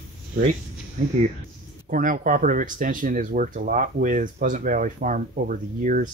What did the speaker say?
Great, thank you. Cornell Cooperative Extension has worked a lot with Pleasant Valley Farm over the years.